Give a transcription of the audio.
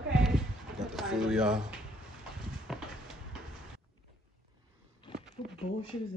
Got the food, y'all. What bullshit is